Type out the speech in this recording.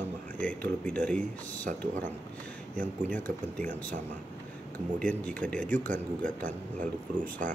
Yaitu lebih dari satu orang yang punya kepentingan sama. Kemudian jika diajukan gugatan, lalu perusahaan.